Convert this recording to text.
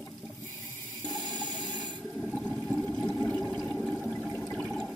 (no speech)